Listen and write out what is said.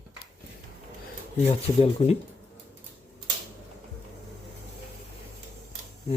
এই হচ্ছে ব্যালকনি।